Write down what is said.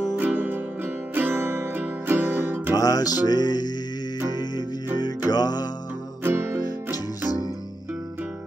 My Savior God, to thee.